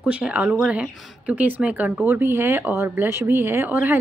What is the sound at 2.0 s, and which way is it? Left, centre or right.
A woman's voice, right.